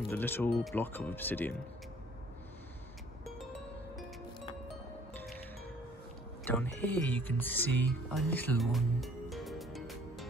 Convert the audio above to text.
The little block of obsidian. Down here you can see a little one.